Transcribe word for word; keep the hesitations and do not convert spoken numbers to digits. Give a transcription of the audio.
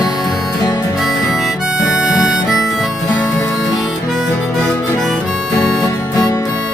(no speech)